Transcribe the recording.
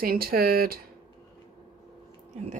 Centered, and